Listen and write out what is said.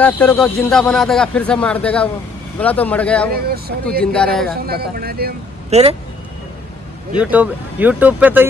तेरे को जिंदा बना देगा, फिर से मार देगा वो। बोला तो मर गया वो, तू जिंदा रहेगा। फिर यूट्यूब पे तो।